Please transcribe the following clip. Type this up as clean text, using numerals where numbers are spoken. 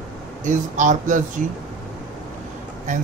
is R plus G and